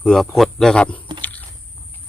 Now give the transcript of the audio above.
เขือพดด้วยครับ